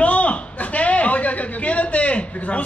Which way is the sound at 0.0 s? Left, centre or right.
Left.